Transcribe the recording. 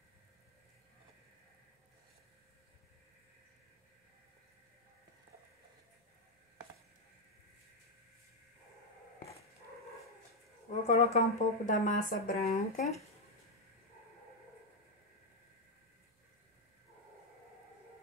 Vou colocar um pouco da massa branca.